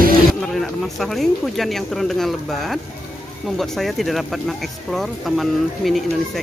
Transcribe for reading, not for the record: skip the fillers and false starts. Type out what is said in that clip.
Marlina Arman Sahling, hujan yang turun dengan lebat membuat saya tidak dapat mengeksplor Taman Mini Indonesia.